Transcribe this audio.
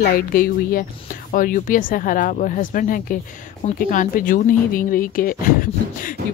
Light गई हुई है और यूपीएस है ख़राब और हस्बैंड है कि उनके कान पे जू नहीं रेंग रही कि।